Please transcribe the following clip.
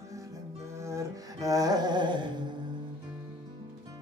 Qelender.